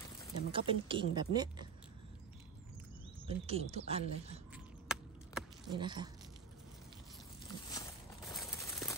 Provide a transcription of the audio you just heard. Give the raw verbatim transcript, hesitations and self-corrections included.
เดี๋ยวมันก็เป็นกิ่งแบบเนี้ย เป็นกิ่งทุกอันเลยค่ะ นี่นะคะ